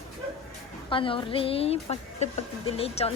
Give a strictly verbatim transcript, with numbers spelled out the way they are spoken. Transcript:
பாருங்க, ஒரே பக்கத்து பக்கத்துலேயே.